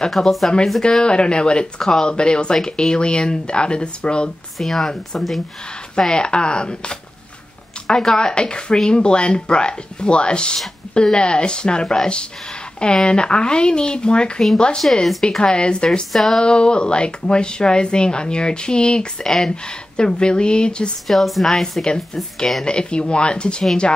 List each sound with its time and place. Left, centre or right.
0.2 s speech: centre
4.6 s speech: centre
5.9 s speech: centre
16.1 s speech: centre
16.3 s speech: left
21.1 s speech: centre; by 23.6 s left